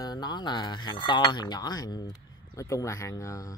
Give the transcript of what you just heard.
Nó là hàng to, hàng nhỏ, hàng nói chung là hàng.